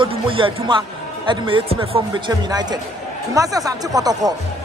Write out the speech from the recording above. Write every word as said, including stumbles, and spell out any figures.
Dumo yɛ adwuma ɛde ma yɛ team from Bechem United. Kumasi Asante Kɔtɔkɔ.